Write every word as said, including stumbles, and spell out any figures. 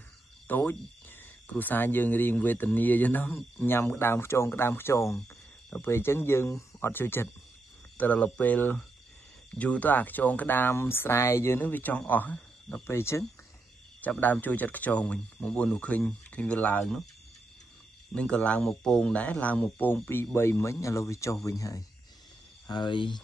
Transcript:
តូចគ្រួសារយើងរៀងវេទនាចឹងទៅញ៉ាំក្តាមខ្យងក្តាមខ្យងដល់ពេលអញ្ចឹងយើងអត់ចូលចិត្តតែដល់ពេលយូរទៅអាខ្យងក្តាមស្រែយើងនឹងវាចង់អស់ដល់ពេលអញ្ចឹងចាប់ដើមចូលចិត្តខ្យងវិញបងប្អូននោះឃើញឃើញវាឡើងនោះនឹងក៏ឡើងមកពងដែរឡើងមកពងពីរ បីមិញឥឡូវវាចុះវិញហើយហើយ។